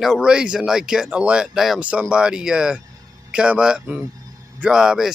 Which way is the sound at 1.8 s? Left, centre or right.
Centre.